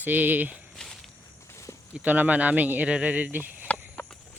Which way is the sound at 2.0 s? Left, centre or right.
Right.